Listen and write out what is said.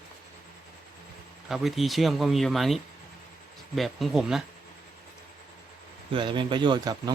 ครับวิธีเชื่อมก็มีประมาณนี้ แบบของผมนะ เผื่อจะเป็นประโยชน์กับน้อง